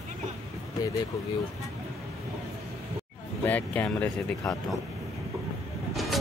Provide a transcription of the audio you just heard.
ये देखो view, back कैमरे से दिखाता हूँ।